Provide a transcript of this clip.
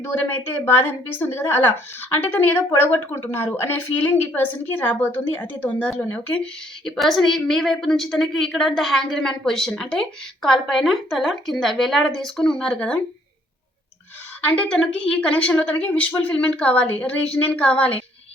దూరమైతే బాధ అనిపిస్తుంది కదా! అలా. అంటే తను ఏదో పొడగొట్టుకుంటున్నారు అనే ఫీలింగ్ ఈ పర్సన్కి రాబోతుంది అతి తొందరలోనే. ఓకే. ఈ పర్సన్ మీ వైపు నుంచి తనకి ఇక్కడ the hanged man position, అంటే కాలు పైన తల కింద వేలాడదీసుకొని ఉన్నారు కదా! అంటే తనకి ఈ కనెక్షన్లో తనకి విష్ ఫుల్ఫిల్మెంట్ కావాలి, రీయూనియన్ కావాలి.